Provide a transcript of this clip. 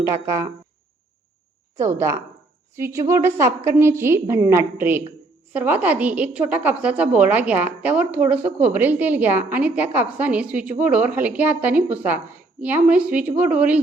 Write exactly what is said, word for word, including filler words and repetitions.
टाका. चौदा. स्विचबोर्ड साफ करण्याची भन्नाट ट्रिक. सर्वात आधी एक छोटा कापसाचा बोळा घ्या, त्यावर थोडंसं खोबरेल तेल घ्या आणि त्या कापसाने स्विचबोर्डवर हलक्या हाताने पुसा. यामुळे स्विचबोर्डवरील.